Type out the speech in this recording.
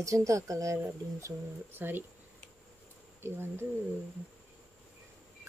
Magenta colour அப்படின்னு சொல்லுவோம். Sorry, இது வந்து.